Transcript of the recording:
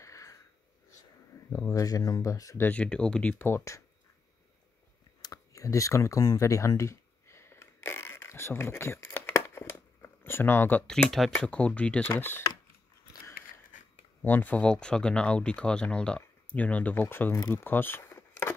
No version number. So there's your OBD port. Yeah, this is going to become very handy. Let's have a look here. So now I've got three types of code readers, I guess. One for Volkswagen and Audi cars and all that. You know, the Volkswagen Group cars.